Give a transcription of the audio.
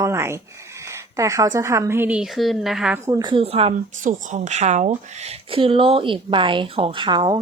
าไหร่ แต่เขาจะทำให้ดีขึ้นนะคะ คุณคือความสุขของเขา คือโลกอีกใบของเขา